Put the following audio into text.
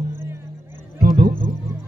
ᱴᱩᱰᱩ᱾